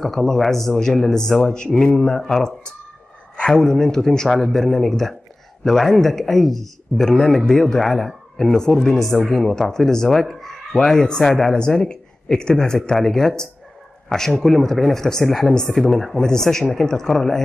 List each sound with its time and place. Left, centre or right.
0.0 s speech: centre